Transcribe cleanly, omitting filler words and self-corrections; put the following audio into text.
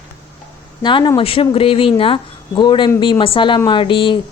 ನಾನು ಮಶ್ರೂಮ್ ಗ್ರೇವಿನ ಗೋಡಂಬಿ ಮಸಾಲ ಮಾಡಿ.